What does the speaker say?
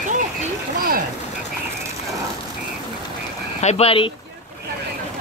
Hi, buddy.